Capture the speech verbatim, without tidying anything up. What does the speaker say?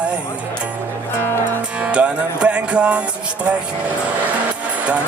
Deinen Banker anzusprechen.